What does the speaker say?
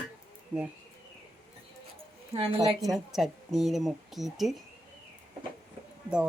പച്ച ചട്നിയിൽ മുക്കിയിട്ട്.